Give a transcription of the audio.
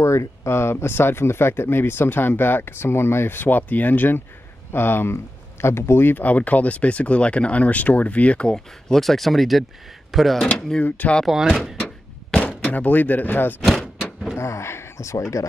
Aside from the fact that maybe sometime back someone might have swapped the engine, I believe I would call this basically like an unrestored vehicle. It looks like somebody did put a new top on it, and I believe that it has, that's why you gotta